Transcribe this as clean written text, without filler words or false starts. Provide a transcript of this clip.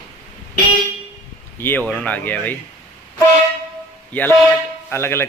ये हॉर्न आ गया भाई, ये अलग अलग अलग अलग।